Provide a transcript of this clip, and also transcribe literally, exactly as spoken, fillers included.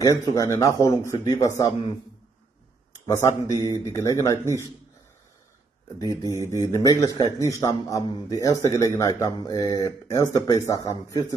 Ergänzung, eine Nachholung für die, was haben, was hatten die, die Gelegenheit nicht, die, die, die, die Möglichkeit nicht am, am die erste Gelegenheit, am äh, ersten Pesach, am vierzehnten.